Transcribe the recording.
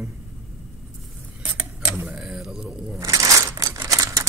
I'm going to add a little orange.